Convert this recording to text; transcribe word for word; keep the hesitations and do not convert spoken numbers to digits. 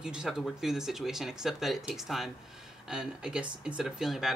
You just have to work through the situation, accept that it takes time, and I guess instead of feeling bad.